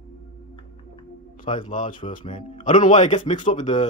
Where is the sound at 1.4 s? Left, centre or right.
Centre.